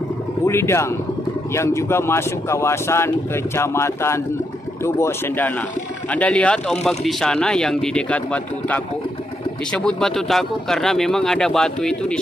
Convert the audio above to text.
Ulidang yang juga masuk kawasan Kecamatan Tubo Sendana. Anda lihat ombak di sana yang di dekat Batu Taku. Disebut Batu Taku karena memang ada batu itu di